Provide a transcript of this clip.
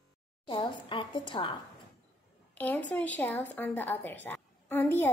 Shelves at the top and some shelves on the other side. On the